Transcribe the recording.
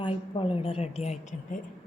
കായ്പോള ഇവിടെ റെഡി ആയിട്ടുണ്ട്.